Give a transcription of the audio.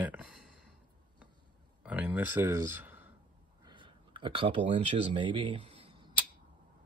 I mean, this is a couple inches maybe.